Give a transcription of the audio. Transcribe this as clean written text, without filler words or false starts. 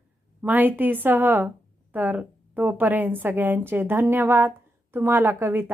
माहितीसह. तर तोपर्यंत सगळ्यांचे धन्यवाद. तुम्हाला कविता.